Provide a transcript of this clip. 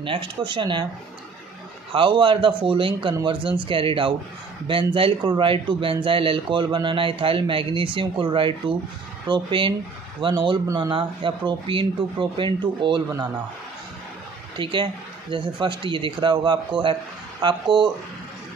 Next question है, how are the following conversions carried out? Benzyl chloride to benzyl alcohol banana, ethyl magnesium chloride to propane 1 ol बनाना, या propene to propane 2 ol बनाना। ठीक है, जैसे first ये दिख रहा होगा आपको।